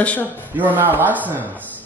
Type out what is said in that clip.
You are not licensed.